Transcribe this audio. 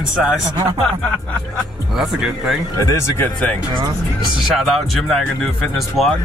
Size. Well, that's a good thing. It is a good thing. Yeah. Just a shout out, Jim and I are going to do a fitness blog.